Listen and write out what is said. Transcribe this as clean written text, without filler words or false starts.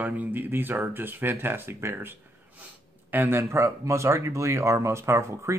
I mean, these are just fantastic bears. And then most arguably our most powerful creature.